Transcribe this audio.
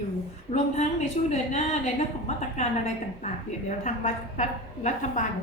รวมทั้งในช่วงเดือนหน้าในเรื่องของมาตรการอะไรต่างๆเดี๋ยวทาง รัฐบาลของ